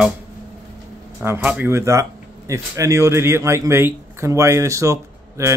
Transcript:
I'm happy with that. If any old idiot like me can wire this up, then